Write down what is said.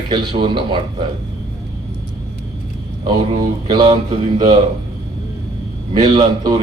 ಕೆಲಸವನ್ನ ಮಾಡ್ತಾ ಇದ್ದಾರೆ. ಅವರು ಕೆಳ ಹಂತದಿಂದ ಮೇಲಿನ ಹಂತವರೆಗೆ.